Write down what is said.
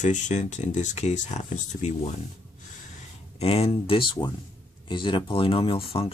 Coefficient in this case happens to be 1. And this one, is it a polynomial function?